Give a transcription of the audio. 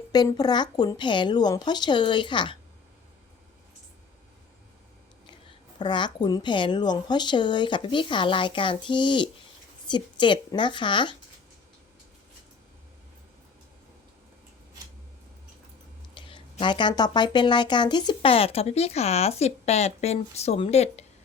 เป็นพระขุนแผนหลวงพ่อเชยค่ะ พระขุนแผนหลวงพ่อเชยค่ะพี่ๆค่ะรายการที่ 17 นะคะ รายการต่อไปเป็นรายการที่ 18 ค่ะพี่ๆค่ะ18 เป็นสมเด็จ